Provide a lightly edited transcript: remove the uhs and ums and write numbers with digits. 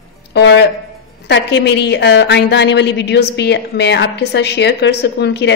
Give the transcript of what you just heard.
और ताकि मेरी आइंदा आने वाली वीडियोस भी मैं आपके साथ शेयर कर सकूं उनकी।